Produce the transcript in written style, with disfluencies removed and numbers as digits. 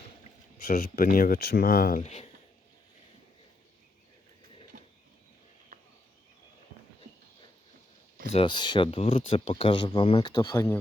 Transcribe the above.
Przecież by nie wytrzymali. Zaraz się odwrócę, pokażę wam, jak to fajnie.